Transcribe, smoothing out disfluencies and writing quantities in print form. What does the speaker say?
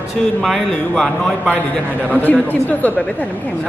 ชื่นไหมหรือหวานน้อยไปหรือยังไงเดี๋ยวเราจะได้ลอง ชิมสดๆแบบไม่ใส่น้ำแข็งนะ